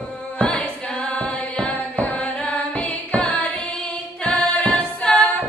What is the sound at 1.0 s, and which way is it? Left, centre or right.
Music, left.